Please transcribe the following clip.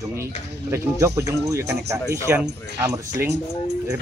Jong ngi, ka jingjop ka jong u ïa kane ka Asian Arm Wrestling.